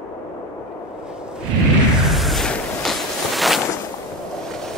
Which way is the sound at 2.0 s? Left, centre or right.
Centre.